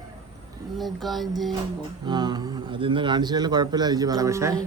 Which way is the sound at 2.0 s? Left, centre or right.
Centre.